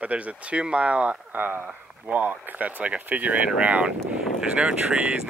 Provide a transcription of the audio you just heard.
But there's a 2-mile walk that's like a figure eight around. There's no trees,